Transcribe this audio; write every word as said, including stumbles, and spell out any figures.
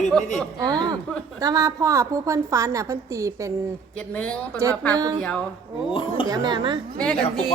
ลืมนี่นี่ อ๋อแต่ว่าพ่อผู้เพิ่นฝันน่ะเพิ่นตีเป็น เจ็ดหนึ่งเพิ่นว่าพาผู้เดียว โอ้เดี๋ยวแม่มา แม่ก็ตี